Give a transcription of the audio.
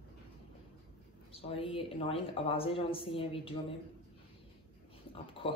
Sorry, ये annoying आवाज़ें जो सी हैं वीडियो में आपको।